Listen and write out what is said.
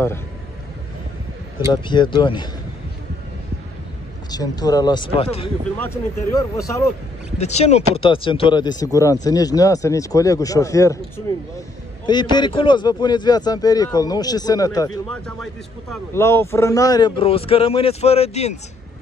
De la piedoni. Cu centura la spate. Filmați în interior, vă salut! De ce nu purtați centura de siguranță? Nici dumneavoastră, nici colegul șofer. Mulțumim. Păi e periculos, vă puneți viața în pericol, nu? Și sănătate. Filmați, am mai discutat noi. La o frânare bruscă rămâneți fără dinți.